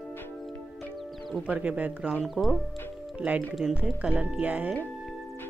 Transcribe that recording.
ऊपर के बैकग्राउंड को लाइट ग्रीन से कलर किया है।